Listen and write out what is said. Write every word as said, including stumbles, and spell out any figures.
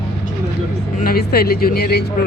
ನಾವಿಸ್ತಾ ಇಲ್ಲಿ junior range.